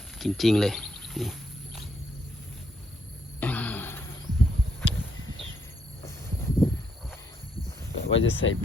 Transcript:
จริงๆ เลย นี่ กะว่าจะใส่